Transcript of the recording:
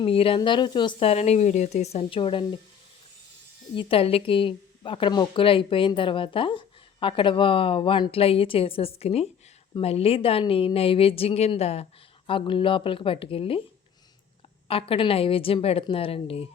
మీరందరూ చూస్తారని వీడియో తీసాను చూడండి. ఈ తల్లికి అక్కడ మొక్కులు అయిపోయిన తర్వాత అక్కడ వంటలు అవి చేసేసుకుని మళ్ళీ దాన్ని నైవేద్యం కింద ఆ గుడి లోపలికి పట్టుకెళ్ళి అక్కడ నైవేద్యం పెడుతున్నారండి.